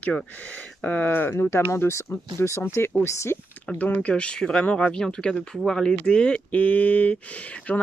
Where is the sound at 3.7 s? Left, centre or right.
Left.